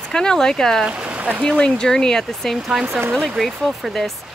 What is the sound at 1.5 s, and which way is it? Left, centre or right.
Speech, centre.